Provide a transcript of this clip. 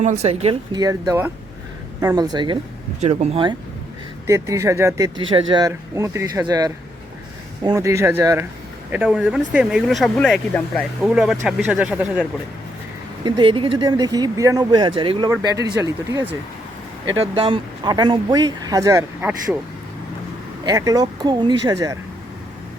Normal cycle, gear দেওয়া normal cycle যেরকম হয়, 33,000, 33,000, 29,000, 29,000, এটা মানে সেম, এগুলো সবগুলো একই দাম প্রায়। ওগুলো আবার 26,000, 27,000 করে। কিন্তু এদিকে যদি আমি দেখি 92,000, এগুলো আবার ব্যাটারি চালিত, ঠিক আছে। এটার দাম 98,800, 1,19,000।